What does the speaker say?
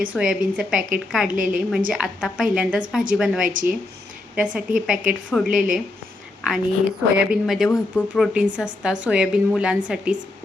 सोयाबीनचे पॅकेट काढलेले, म्हणजे आत्ता पहिल्यांदाच भाजी बनवायची आहे, त्यासाठी हे पॅकेट फोडलेले. आणि सोयाबीनमध्ये भरपूर प्रोटीन्स असतात. सोयाबीन मुलांसाठी.